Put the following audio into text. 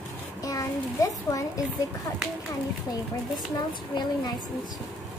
And this one is the cotton candy flavor. This smells really nice and sweet.